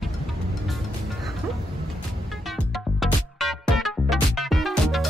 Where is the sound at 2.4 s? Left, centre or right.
Centre.